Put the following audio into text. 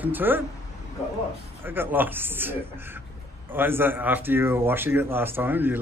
Happened to it? Got lost. I got lost. Yeah. Why is that after you were washing it last time? You